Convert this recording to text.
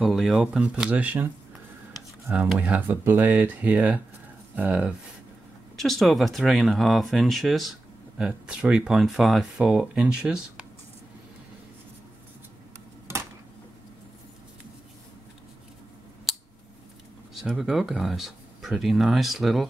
Fully open position, and we have a blade here of just over 3.5 inches at 3.54 inches. So there we go, guys. Pretty nice little